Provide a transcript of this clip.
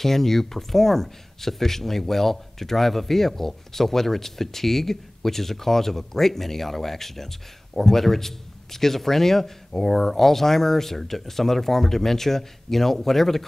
Can you perform sufficiently well to drive a vehicle? So whether it's fatigue, which is a cause of a great many auto accidents, or whether it's schizophrenia or Alzheimer's or some other form of dementia, you know, whatever the